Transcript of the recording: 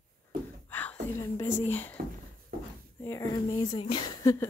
Wow, they've been busy. They are amazing.